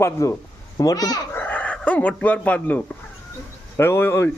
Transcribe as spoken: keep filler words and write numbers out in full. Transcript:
পাতলু, মোটু মোটু আর পাতলু। ওই ওই।